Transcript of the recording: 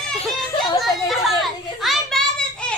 Oh, sige. I'm bad at it.